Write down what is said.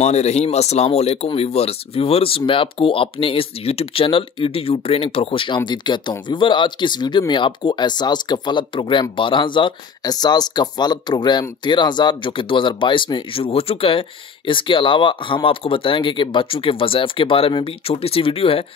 रहीम। अस्सलाम वालेकुम व्यूवर्स, मैं आपको अपने इस YouTube channel EDU training पर खुश आमदीद कहता हूँ। व्यूवर, आज की इस वीडियो में आपको एहसास कफ़ालत प्रोग्राम 12,000, एहसास कफ़ालत प्रोग्राम 13,000 जो कि 2022 में शुरू हो चुका है। इसके अलावा हम आपको बताएंगे कि बच्चों के वज़ाइफ के बारे में भी छोटी सी वीडियो है।